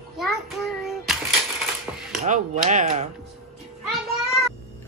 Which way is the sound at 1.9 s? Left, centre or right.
Centre.